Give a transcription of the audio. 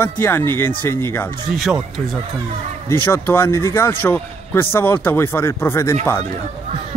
Quanti anni che insegni calcio? 18 esattamente. 18 anni di calcio, questa volta vuoi fare il profeta in patria?